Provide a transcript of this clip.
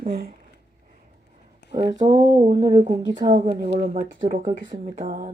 네. 그래서 오늘의 공지사항은 이걸로 마치도록 하겠습니다.